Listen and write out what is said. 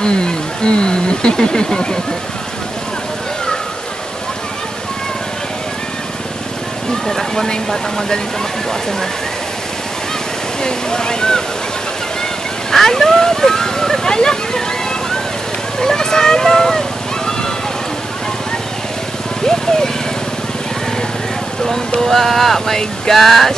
Tatakbo na yung batang magaling tumakbo. Asa na? Alon! Alon! Malakas alon! Yay! Tuwang-tuwa! My gosh!